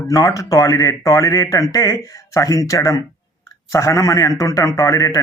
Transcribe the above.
Not tolerate. Tolerate అంటే సహించడం, సహనం అని అంటుంటాం టాలరేట్.